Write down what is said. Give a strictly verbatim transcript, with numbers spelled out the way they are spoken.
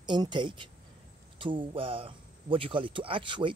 intake to, uh, what you call it, to actuate.